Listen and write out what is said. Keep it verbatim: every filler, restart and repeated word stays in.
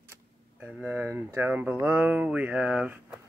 And then down below we have